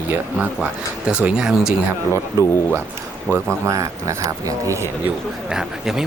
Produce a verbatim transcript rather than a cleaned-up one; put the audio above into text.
เยอะมากกว่า แต่สวยงามจริงๆครับ รถดูแบบ work มากๆนะครับ อย่างที่เห็นอยู่นะครับยังไม่